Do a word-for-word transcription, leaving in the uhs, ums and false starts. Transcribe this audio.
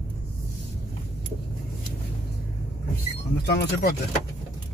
¿Dónde están los cipotes?